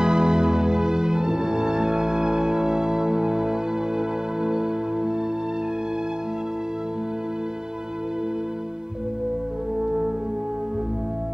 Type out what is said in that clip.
(no speech)